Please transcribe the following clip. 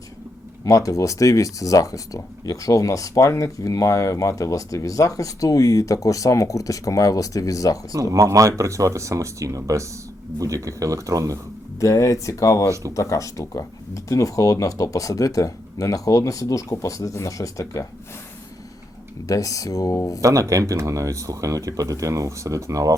Мати властивість захисту. Якщо в нас спальник, він має мати властивість захисту, і також само курточка має властивість захисту. Ну, мають працювати самостійно, без будь-яких електронних. Де цікава така штука. Дитину в холодне авто посадити, не на холодну сідушку, посадити на щось таке. Десь у Та на кемпінгу навіть, слухай, ну, типу, дитину всадити на лавку.